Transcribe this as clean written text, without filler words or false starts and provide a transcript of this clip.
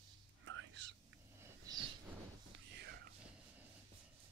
Nice. Yeah.